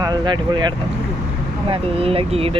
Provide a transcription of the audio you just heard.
നല്ല അടിപൊളിയായിരുന്നു. നല്ല ഗീഡ്.